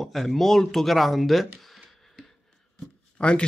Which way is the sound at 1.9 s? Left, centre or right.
Centre.